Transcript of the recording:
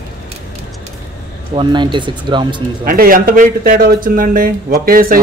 196 grams ఉంది sir. అంటే ఎంత వెయిట్ తేడా వచ్చిందండి? ఒకే సైజ్.